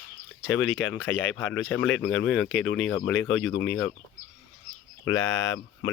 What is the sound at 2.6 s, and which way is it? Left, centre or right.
Speech, left.